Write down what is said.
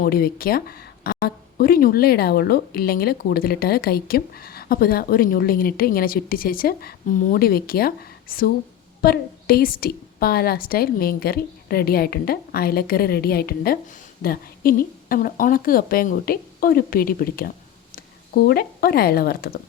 മൂടി വെക്കുക. ഒരു ഞുള്ള ഇടാവുള്ളൂ, ഇല്ലെങ്കിൽ കൂടുതലിട്ടാൽ കഴിക്കും. അപ്പോൾ ഇതാ ഒരു ഞുള്ളിങ്ങനെ ഇട്ട് ഇങ്ങനെ ചുറ്റിച്ചേച്ച് മൂടി വെക്കുക. Super tasty Pala style മീൻകറി റെഡി ആയിട്ടുണ്ട്. അയലക്കറി റെഡി ആയിട്ടുണ്ട്. ഇതാ ഇനി നമ്മുടെ ഉണക്ക് കപ്പയും കൂട്ടി ഒരു പിടി പിടിക്കണം, കൂടെ ഒരയല വറുത്തതും.